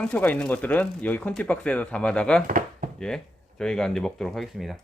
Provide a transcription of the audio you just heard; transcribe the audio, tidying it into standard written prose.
상처가 있는 것들은 여기 컨티박스에다 담아다가 예, 저희가 이제 먹도록 하겠습니다.